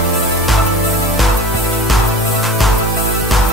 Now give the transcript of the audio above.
(no speech)